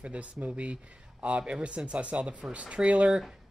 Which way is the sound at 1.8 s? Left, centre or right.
Right.